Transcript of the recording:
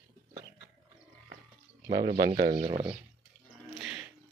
बाप रे, बंद कर दे दरवाज़ा।